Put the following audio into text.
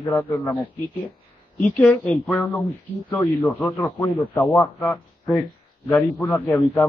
Grande en la Mosquitia, y que el pueblo misquito y los otros pueblos, Tahuasca, Pec, Garífuna, que habitaban